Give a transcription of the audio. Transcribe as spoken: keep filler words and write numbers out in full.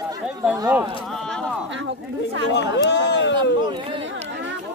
À, họ cũng đứng xa.